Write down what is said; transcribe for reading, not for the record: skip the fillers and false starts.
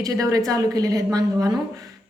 दौरे चालू केलेले आहेत बांधवांनो.